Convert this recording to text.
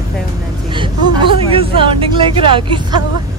होना चाहिए। You sounding like Rakhi Sawant.